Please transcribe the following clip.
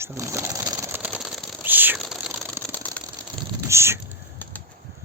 Kuşlarımıza.